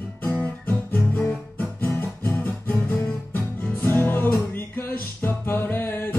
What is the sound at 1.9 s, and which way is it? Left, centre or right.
Music, left.